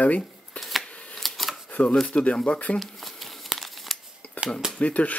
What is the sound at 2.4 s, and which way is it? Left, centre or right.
Speech, left.